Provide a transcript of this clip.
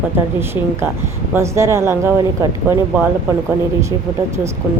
పోతాడు రిషి. ఇంకా వసుధార లంగావోణి కట్టుకొని బాల్ పనుకొని రిషి ఫోటో చూసుకుంటూ.